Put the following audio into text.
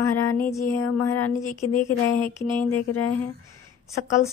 महारानी जी है, महारानी जी की देख रहे हैं कि नहीं देख रहे हैं। शकल।